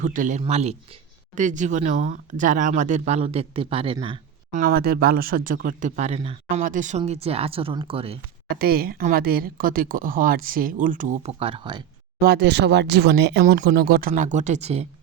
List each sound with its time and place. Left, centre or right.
0.0 s speech: right
4.6 s speech: right
8.4 s speech: right; by 11.9 s centre
12.2 s speech: right